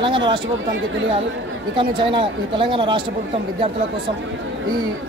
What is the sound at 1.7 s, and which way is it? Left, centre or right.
Speech, right.